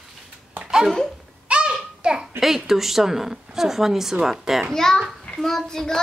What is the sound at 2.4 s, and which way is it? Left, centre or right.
A woman's voice, centre.